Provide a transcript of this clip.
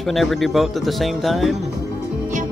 We never do both at the same time? Yeah.